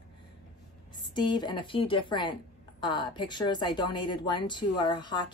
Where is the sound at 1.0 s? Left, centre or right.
Centre.